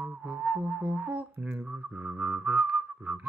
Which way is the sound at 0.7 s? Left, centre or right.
Right.